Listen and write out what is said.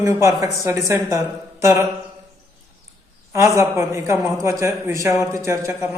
New Perfect Study Center. तर आज आपण एका महत्त्वाच्या विषयावरती चर्चा करणार.